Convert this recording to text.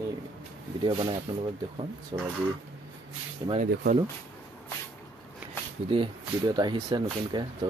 Video বনাই আপোনালোকক দেখুৱাম। চ' আজি ইমানেই দেখুৱালোঁ। যদি ভিডিঅ'ত আহিছে নতুনকৈ, তো।